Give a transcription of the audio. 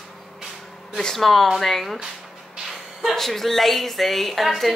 This morning. She was lazy and didn't.